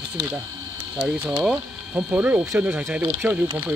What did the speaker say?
붙습니다. 자, 여기서 범퍼를 옵션으로 장착했는데 옵션 요 범퍼.